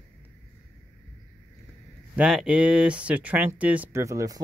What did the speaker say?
That is Cyrtanthus breviliflorus.